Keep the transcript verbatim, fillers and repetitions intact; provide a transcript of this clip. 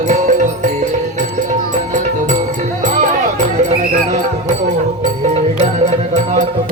भोवते गण गण गणात भोवते. गण गण गणात भोवते, गण गण गणात.